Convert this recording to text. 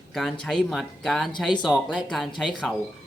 การใช้หมัด การใช้ศอกและการใช้เข่า